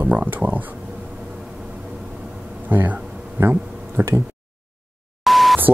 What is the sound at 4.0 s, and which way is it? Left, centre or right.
Speech, right.